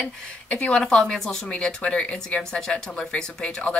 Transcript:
If you want to follow me on social media, Twitter, Instagram, Snapchat, Tumblr, Facebook page, all that.